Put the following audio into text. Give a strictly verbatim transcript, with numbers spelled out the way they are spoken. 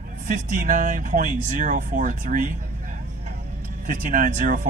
fifty-nine point zero four three. fifty-nine zero four.